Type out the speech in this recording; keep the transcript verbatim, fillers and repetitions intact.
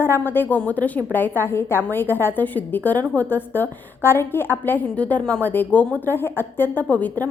घरामध्ये गोमूत्र शिंपडायचं आहे, त्यामुळे घराचं शुद्धीकरण होत असतं, कारण की आपल्या हिंदू धर्मामध्ये गोमूत्र हे अत्यंत पवित्र.